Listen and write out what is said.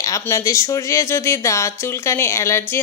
আপনাদের শরীরে যদি দাঁত, চুলকানি, অ্যালার্জি।